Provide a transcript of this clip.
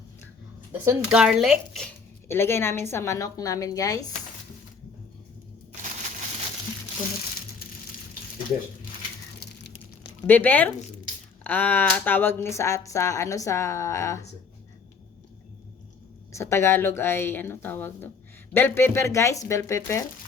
Dason garlic. Ilagay namin sa manok namin, guys. Biber. Biber. Ah, tawag ni sa ano sa Tagalog ay ano tawag do? Bell pepper, guys, bell pepper.